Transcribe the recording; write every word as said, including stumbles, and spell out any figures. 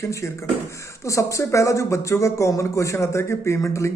Share करता हूँ। तो सबसे पहला जो बच्चों का कॉमन क्वेश्चन आता है कि पेमेंट लिंक।